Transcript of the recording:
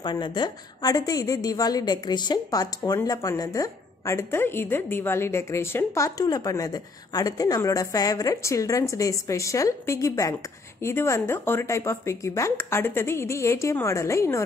பண்ணது. அடுத்து இது திவாலி டெக்கரேஷன் பார்ட் 1ல பண்ணது. அடுத்து இது திவாலி டெக்கரேஷன் பார்ட் 2ல பண்ணது. அடுத்து நம்மளோட favourite children's day special piggy bank. இது வந்து ஒரு type of piggy bank. அடுத்தது இது ஏடிஎம் மாடலில் இன்னொரு.